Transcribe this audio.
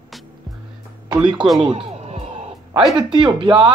Koliko je lud. Ajde ti.